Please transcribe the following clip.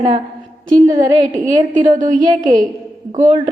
ಚಿನ್ನದ ರೇಟ್ ಏರ್ತಿರೋದು ಏಕೆ? ಗೋಲ್ಡ್.